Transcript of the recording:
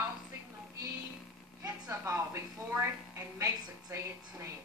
Signal E hits a vowel before it and makes it say its name.